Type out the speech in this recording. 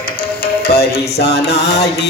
परिसा नाही.